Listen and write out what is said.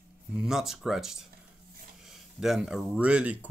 Not scratched. Then a really